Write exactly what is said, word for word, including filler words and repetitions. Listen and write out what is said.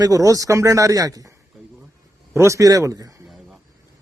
मेरे को रोज कंप्लेंट आ रही है यहाँ की, रोज पी रहे बोल के।